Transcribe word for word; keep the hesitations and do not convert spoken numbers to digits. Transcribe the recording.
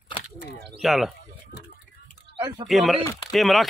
चल। ये मर, ये मराख।